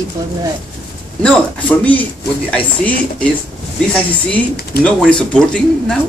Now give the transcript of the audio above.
People, right? No, for me, what I see is this ICC, no one is supporting now.